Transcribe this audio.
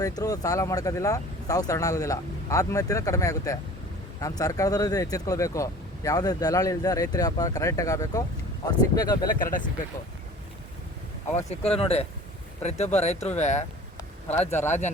ರೈತರು ಸಾಲ ಮಾಡ್ಕೋದಿಲ್ಲ, ಸಾವು ಶರಣಾಗೋದಿಲ್ಲ, ಆತ್ಮಹತ್ಯೆನೂ ಕಡಿಮೆ ಆಗುತ್ತೆ. ನಮ್ಮ ಸರ್ಕಾರದವರು ಇದು ಎಚ್ಚೆತ್ಕೊಳ್ಬೇಕು. ಯಾವುದೇ ದಲ್ಲಾಳಿ ಇಲ್ಲದೆ ರೈತರ ವ್ಯಾಪಾರ ಕರೆಕ್ಟಾಗಿ ಆಗಬೇಕು. ಅವ್ರು ಸಿಗಬೇಕಾದ ಬೆಲೆ ಕರೆಕ್ಟಾಗಿ ಸಿಗಬೇಕು. ಅವಾಗ ಸಿಕ್ಕರೆ ನೋಡಿ, ಪ್ರತಿಯೊಬ್ಬ ರೈತರು ರಾಜ ರಾಜ.